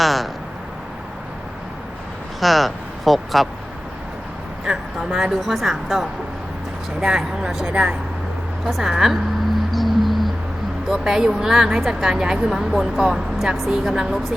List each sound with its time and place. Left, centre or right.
0.0 s a sound: centre
2.4 s speech: centre
4.9 s a woman's voice: centre
8.6 s a woman's voice: centre
9.7 s music: centre
10.8 s a woman's voice: centre